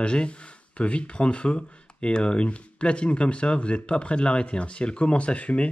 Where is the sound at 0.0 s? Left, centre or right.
Left.